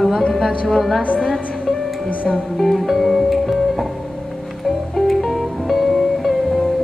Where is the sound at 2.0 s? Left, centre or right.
Left.